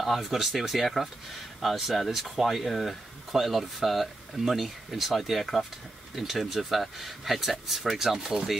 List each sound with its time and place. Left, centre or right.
0.0 s speech: centre
3.3 s speech: centre